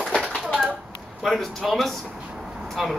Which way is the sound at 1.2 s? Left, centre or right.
Centre.